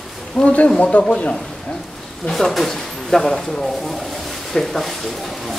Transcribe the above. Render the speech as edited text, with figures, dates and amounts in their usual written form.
この全部モーター工事なんですよね。モーター工事だからそのペンタックス。